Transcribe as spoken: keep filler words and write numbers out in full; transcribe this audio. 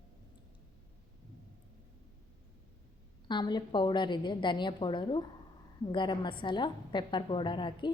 ಆಮೇಲೆ ಪೌಡರ್ ಇದೆ, ಧನಿಯಾ powder, garam masala, pepper powder ಹಾಕಿ.